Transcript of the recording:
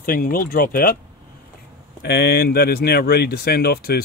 Thing will drop out, and that is now ready to send off to